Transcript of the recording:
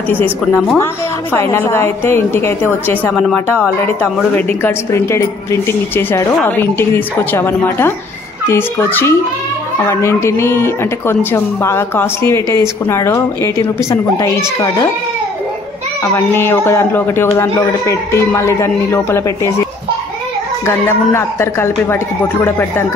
తీసేసుకున్నాము. ఫైనల్గా అయితే ఇంటికి అయితే వచ్చేసామన్నమాట. ఆల్రెడీ తమ్ముడు wedding cards printing ఇచ్చేసాడు. అవి ఇంటికి తీసుకొచ్చామన్నమాట. తీసుకొచ్చి అవన్నింటినీ అంటే కొంచెం బాగా కాస్ట్లీ పెట్టే తీసుకున్నాడు, 18 రూపీస్ అనుకుంటా ఈచ్ కార్డు. అవన్నీ ఒక దాంట్లో ఒకటి ఒక దాంట్లో ఒకటి పెట్టి మళ్ళీ దాన్ని లోపల పెట్టేసి గంధమున్న అత్తరు కలిపి వాటికి బొట్లు కూడా పెడతాం.